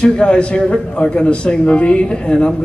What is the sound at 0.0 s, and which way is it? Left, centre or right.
A man's voice, centre.